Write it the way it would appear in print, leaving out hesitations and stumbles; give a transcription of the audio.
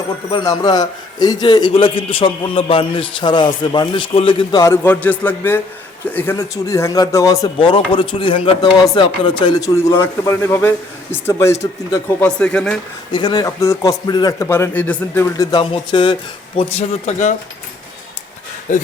করতে পারেন। আমরা এই যে এগুলা কিন্তু সম্পূর্ণ বার্নিশ ছাড়া আছে, বার্নিশ করলে কিন্তু আরও গর্জিয়াস লাগবে। এখানে চুড়ি হ্যাঙ্গার দেওয়া আছে, বড় করে চুড়ি হ্যাঙ্গার দেওয়া আছে, আপনারা চাইলে চুড়িগুলো রাখতে পারেন এভাবে। Step by step তিনটা খোপ আছে এখানে। এখানে আপনাদের কসমেটিক রাখতে পারেন। এই ড্রেসিং টেবিলটির দাম হচ্ছে 25,000 টাকা।